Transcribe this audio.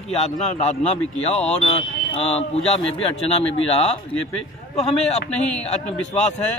की आराधना भी किया और पूजा में भी, अर्चना में भी रहा ये पे, तो हमें अपने ही आत्मविश्वास है।